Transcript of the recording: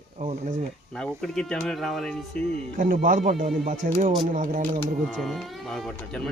అవును, నిజమే. నాకు ఒక్కడికి టెన్ రావాలనేసి. కానీ నువ్వు బాధపడ్డావు, నేను బాగా చదివేవాడిని, నాకు రాలేదు, అందరికి వచ్చాను. బాధపడ్డా.